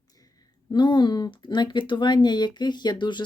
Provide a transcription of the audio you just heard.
Ну, на квітування яких я дуже